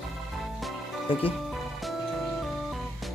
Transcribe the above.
Peki.